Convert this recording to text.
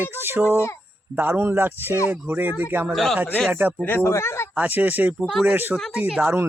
দেখছো, দারুণ লাগছে। ঘুরে এদিকে আমরা দেখাচ্ছি একটা পুকুর আছে, সেই পুকুরের সত্যি দারুণ।